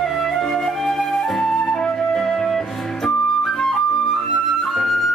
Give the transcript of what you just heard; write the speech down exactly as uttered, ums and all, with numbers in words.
(no speech)